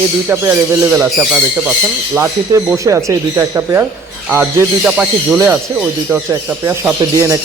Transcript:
এই দুইটা pair available আছে, আপনারা দেখতে পাচ্ছেন। লাঠিতে বসে আছে এই দুইটা একটা পেয়ার, আর যে দুইটা পাখি ঝুলে আছে ওই দুইটা হচ্ছে একটা পেয়ার, সাথে ডিএনএ।